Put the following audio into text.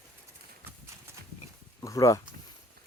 ঘোড়া।